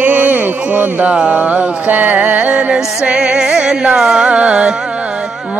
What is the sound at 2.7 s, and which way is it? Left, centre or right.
Music, centre.